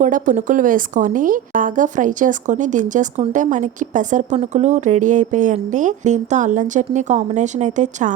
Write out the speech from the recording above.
కూడా పునుకులు వేసుకొని బాగా ఫ్రై చేసుకొని దించేసుకుంటే మనకి పెసర పునుకులు రెడీ అయిపోయాయండి. దీంతో అల్లం చట్నీ కాంబినేషన్ అయితే చాలా.